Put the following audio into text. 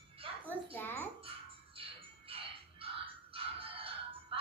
What's that?